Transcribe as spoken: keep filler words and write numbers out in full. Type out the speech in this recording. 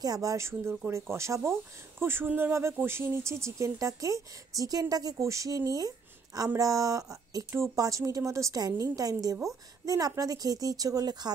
আবার সুন্দর করে কষাবো। খুব সুন্দরভাবে কষিয়ে নিচ্ছি চিকেনটাকে। চিকেনটাকে কষিয়ে নিয়ে আমরা একটু পাঁচ মিনিটের মতো স্ট্যান্ডিং টাইম দেবো। দেন আপনাদের খেতে ইচ্ছে করলে খাবেন।